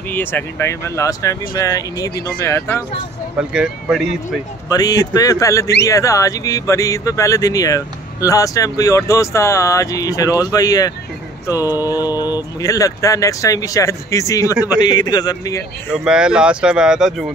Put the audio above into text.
भी ये second time है। लास्ट टाइम भी मैं इन्हीं दिनों में आया था, बल्कि बड़ी ईद पे। बड़ी ईद पे पहले दिन ही आया था। आज भी बड़ी ईद पे पहले दिन ही आया। लास्ट टाइम कोई और दोस्त था, आज शहरोज़ भाई है। तो मुझे लगता है नेक्स्ट टाइम भी शायद इसी में बड़ी ईद गुजरनी है। तो मैं लास्ट टाइम आया था जून।